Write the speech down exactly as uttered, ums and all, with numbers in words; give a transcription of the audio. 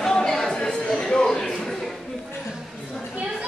He was